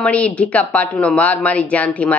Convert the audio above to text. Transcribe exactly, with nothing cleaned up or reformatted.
મળી ઢીકા પાટુનો માર મારી જાનથી મારી.